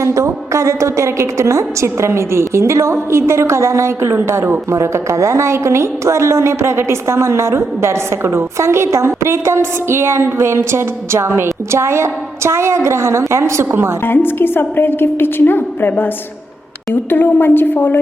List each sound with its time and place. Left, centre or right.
0.0 s a woman's voice: right
14.0 s a woman's voice: left